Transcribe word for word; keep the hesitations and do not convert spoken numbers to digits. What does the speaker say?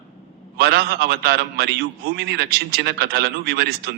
వరాహ అవతారం మరియు భూమిని రక్షించిన కథలను వివరిస్తుంది.